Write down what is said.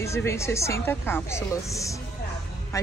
E vem 60 cápsulas. Aí